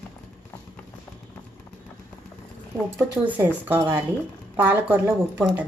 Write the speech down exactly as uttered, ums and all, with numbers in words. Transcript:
ఉప్పు చూసేసుకోవాలి, పాలకూరలో ఉప్పు ఉంటుంది.